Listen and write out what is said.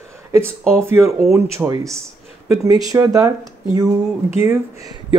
It's of your own choice, but make sure that you give